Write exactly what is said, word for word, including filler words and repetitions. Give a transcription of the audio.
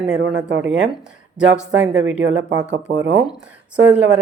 நிறுவனத்தோடைய jobs தான் இந்த வீடியோவில் பார்க்க போகிறோம். ஸோ இதில் வர.